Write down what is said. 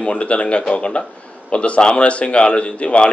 మొండితనంగా కాకుండా కొంత సామరస్యంగా ఆలోచించి వాళ్ళ.